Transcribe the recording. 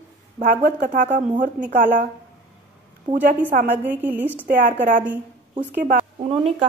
भागवत कथा का मुहूर्त निकाला, पूजा की सामग्री की लिस्ट तैयार करा दी। उसके बाद उन्होंने कहा।